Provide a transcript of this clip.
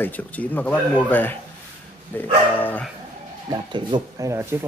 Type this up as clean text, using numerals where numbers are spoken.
7,9 triệu mà các bác mua về để đạp thể dục hay là chiếc.